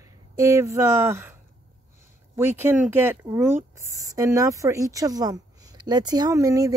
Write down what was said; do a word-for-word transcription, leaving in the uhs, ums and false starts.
If uh, we can get roots enough for each of them. Let's see how many they